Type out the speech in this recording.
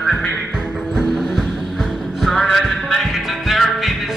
Meeting. Sorry I didn't make it to therapy this